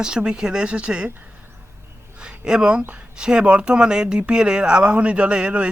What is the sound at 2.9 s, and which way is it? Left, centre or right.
Speech, centre.